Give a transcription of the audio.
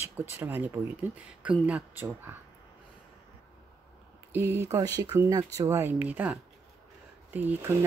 식구처럼 많이 보이는 극락조화. 이것이 극락조화입니다. 근데 이